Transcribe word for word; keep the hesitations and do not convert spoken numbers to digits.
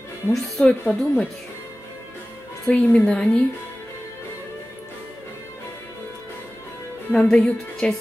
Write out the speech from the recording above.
Может, стоит подумать, что именно они нам дают часть.